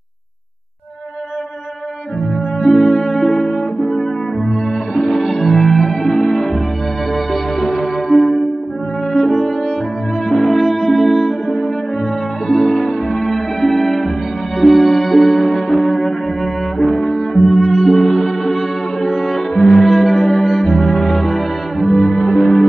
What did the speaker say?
(no speech)